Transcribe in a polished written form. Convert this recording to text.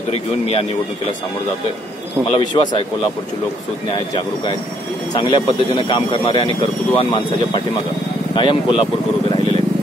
घेऊन मी या निवडणुकीला सामोरं जातोय. मला विश्वास आहे, कोल्हापूरचे लोक सुज्ञ आहेत, जागरूक आहेत, चांगल्या पद्धतीनं काम करणारे आणि कर्तृत्ववान माणसाच्या पाठीमागं कायम कोल्हापूरकर उभे राहिलेले आहेत.